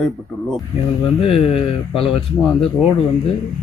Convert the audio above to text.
பெற்றுள்ளோம். எங்களுக்கு வந்து பல வருஷமாக வந்து ரோடு வந்து.